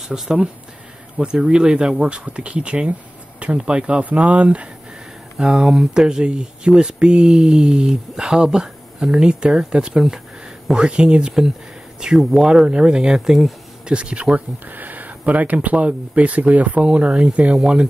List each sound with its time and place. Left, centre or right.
0.1 s speech: centre